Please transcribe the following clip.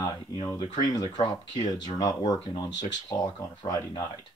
You know, the cream of the crop kids are not working on 6 o'clock on a Friday night.